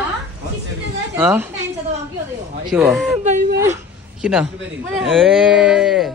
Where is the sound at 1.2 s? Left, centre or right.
Centre.